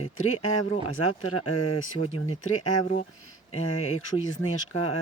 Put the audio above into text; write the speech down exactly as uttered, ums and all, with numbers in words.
три євро, а завтра, е, сьогодні вони три євро, е, якщо є знижка.